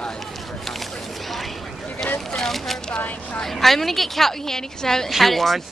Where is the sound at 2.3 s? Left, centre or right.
Centre.